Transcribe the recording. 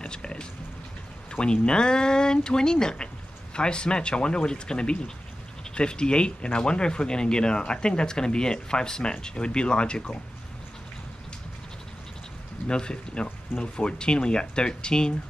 Guys. 29, 29. 5 smash. I wonder what it's going to be. 58, and I wonder if we're going to get a... I think that's going to be it. 5 smash. It would be logical. No 50, no, no 14. We got 13.